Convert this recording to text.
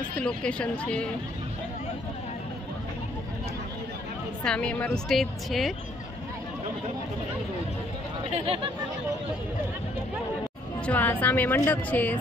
મસ્ત લોકેશન છે. સામે અમારું સ્ટેજ છે. જો આ સામે મંડપ છે.